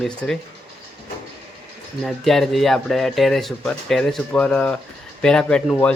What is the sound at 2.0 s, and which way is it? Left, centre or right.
Speech, centre.